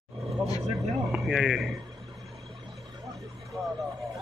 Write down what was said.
ཡ་ཡ།